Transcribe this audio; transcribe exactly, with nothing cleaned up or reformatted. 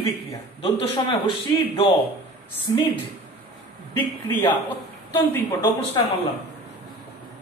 বিক্রিয়া, দন্ত সময় হস্যি ড, স্মিড বিক্রিয়া, অত্যন্ত important, double star মারলাম।